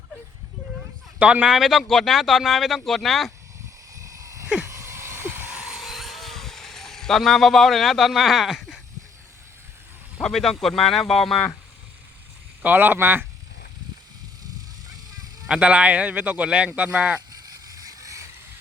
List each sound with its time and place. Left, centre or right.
1.2 s a man's voice: centre
1.5 s speech: centre
3.9 s a sound: right
5.5 s a sound: centre
10.2 s speech: centre
12.6 s speech: right
15.4 s a man's voice: centre
17.7 s vehicle: right